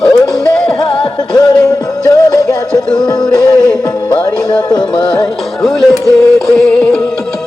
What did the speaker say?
অন্যের হাত ধরে চলে গেছো দূরে, পারি না তোমায় ভুলে যেতে।